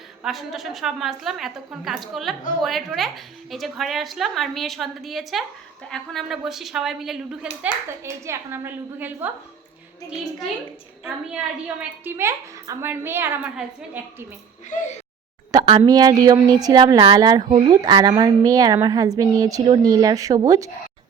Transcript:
বাসন টাসন সব মাজলাম, এতক্ষণ কাজ করলাম, করে টোরে এই যে ঘরে আসলাম, আর মেয়ে সন্ধ্যা দিয়েছে। তো এখন আমরা বসি সবাই মিলে লুডো খেলতে। তো এই যে এখন আমরা লুডো খেলবো টিম টিম, আমি আর রিয়ম এক টিমে, আমার মেয়ে আর আমার হাজব্যান্ড এক টিমে। তো আমি আর রিয়ম নিয়েছিলাম লাল আর হলুদ, আর আমার মেয়ে আর আমার হাজব্যান্ড নিয়েছিল নীল আর সবুজ।